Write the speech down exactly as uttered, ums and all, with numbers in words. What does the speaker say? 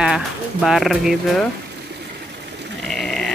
Bar gitu.